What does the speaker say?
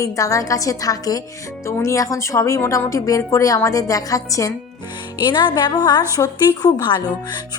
দাদার কাছে থাকে, তো উনি এখন সবই মোটামুটি বের করে আমাদের দেখাচ্ছেন। এনার ব্যবহার সত্যিই খুব ভালো।